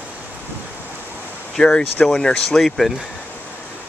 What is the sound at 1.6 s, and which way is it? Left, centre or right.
Speech, centre.